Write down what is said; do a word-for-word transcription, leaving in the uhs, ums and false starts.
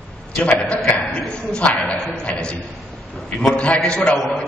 Chưa phải là tất cả, nhưng cũng không phải là không phải là gì. Vì một hai cái số đầu nó.